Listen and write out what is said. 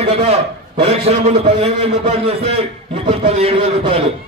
కదా ఎలక్షన్ ముందు 15,000 రూపాయలు చేస్తే ఇప్పుడు 17,000 రూపాయలు.